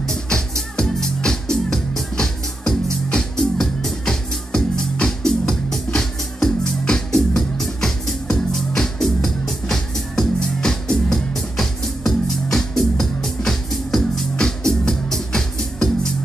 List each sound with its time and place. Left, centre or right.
0.0 s music: centre